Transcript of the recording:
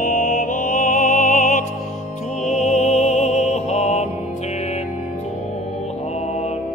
Tuhanten Tuhan.